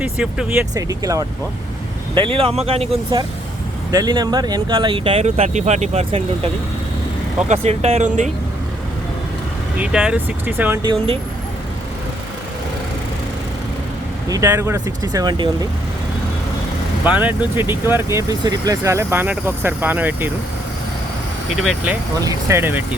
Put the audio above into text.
Swift VXi డిక్కీలా పట్టుకో. ఢిల్లీలో అమ్మకానికి ఉంది సార్. ఢిల్లీ నెంబర్. వెనకాల ఈ టైరు 30-40% ఉంటుంది. ఒక సిల్ టైర్ ఉంది. ఈ టైరు 60-70 ఉంది. ఈ టైర్ కూడా 60-70 ఉంది. బానెట్ నుంచి డిక్కి వరకు ఏ పీస్ రిప్లేస్ కాలే. బానెట్కి ఒకసారి పాన పెట్టిరు, ఇటు పెట్టలే, ఓన్లీ ఇటు సైడే పెట్టిరు.